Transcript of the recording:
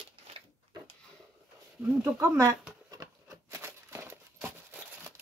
똑같네.